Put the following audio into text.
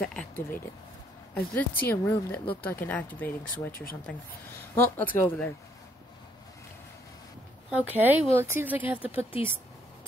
To activate it. I did see a room that looked like an activating switch or something. Well, let's go over there. Okay, well, it seems like I have to put these